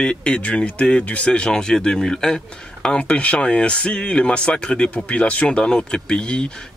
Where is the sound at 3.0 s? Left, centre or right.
Left.